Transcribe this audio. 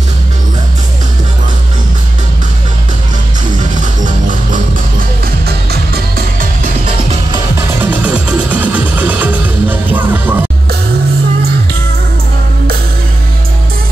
Let's to the party. DJ Bongo Barbar.